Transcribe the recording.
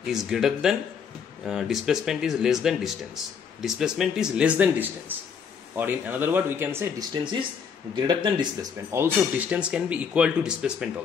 Is greater than displacement is less than distance. Displacement is less than distance, or in another word we can say distance is greater than displacement. Also distance can be equal to displacement also.